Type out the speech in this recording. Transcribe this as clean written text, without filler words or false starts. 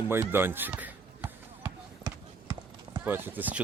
Майданчик. Бачите, з